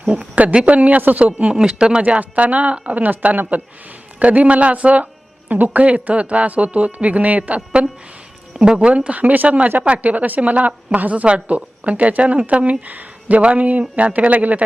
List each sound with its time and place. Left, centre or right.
0.0 s speech: right
0.6 s speech: right
1.5 s speech: right
2.0 s speech: right
4.2 s a woman's voice: right
5.8 s speech: right
8.5 s speech: right
8.9 s speech: right